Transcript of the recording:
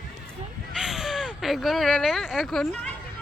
এই গরুটারে এখন।